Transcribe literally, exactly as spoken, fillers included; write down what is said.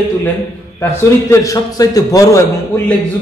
তুলেন তার চরিত্রের সবচাইতে বড় এবং উল্লেখযোগ্য।